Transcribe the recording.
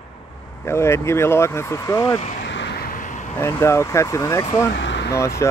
Go ahead and give me a like and a subscribe. And I'll catch you in the next one. Nice show.